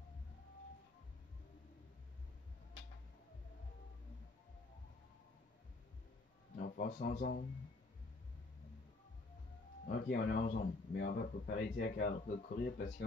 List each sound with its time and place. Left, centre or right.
6.7 s speech: left
9.8 s speech: left